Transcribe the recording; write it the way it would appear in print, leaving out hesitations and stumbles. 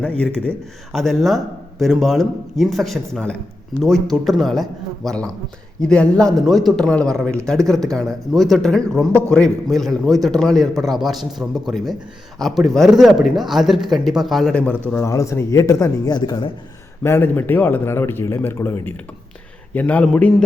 இருக்குது. அதெல்லாம் பெரும்பாலும் இன்ஃபெக்ஷன்ஸ்னால, நோய் தொற்றுனால வரலாம். இதெல்லாம் அந்த நோய் தொற்றுனால் வர்றவைகள் தடுக்கிறதுக்கான நோய் தொற்றுகள் ரொம்ப குறைவு. முயல்கள் நோய் தொற்றுனால் ஏற்படுற அபார்ஷன்ஸ் ரொம்ப குறைவு. அப்படி வருது அப்படின்னா அதற்கு கண்டிப்பாக கால்நடை மருத்துவரோட ஆலோசனை ஏற்று தான் நீங்கள் அதுக்கான மேனேஜ்மெண்ட்டையோ அல்லது நடவடிக்கைகளையோ மேற்கொள்ள வேண்டியது இருக்கும். என்னால் முடிந்த